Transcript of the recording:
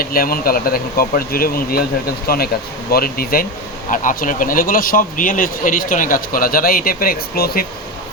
Lemon কালারটা দেখেন, copper জুড়ে এবং রিয়েল ঝাড়খান স্টোনের কাজ, বডির ডিজাইন আর আঁচলের প্যানেল, এগুলো সব রিয়েল এডিস্টোনের কাজ করা। যারা এই টাইপের এক্সক্লুসিভ